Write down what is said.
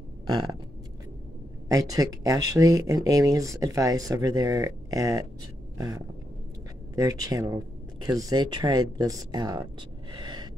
I took Ashley and Amy's advice over there at their channel because they tried this out.